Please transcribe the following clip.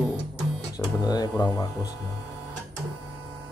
Sebenarnya kurang bagus.